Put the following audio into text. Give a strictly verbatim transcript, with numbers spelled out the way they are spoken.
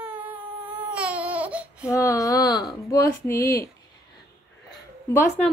अँ बस्ने बस्न।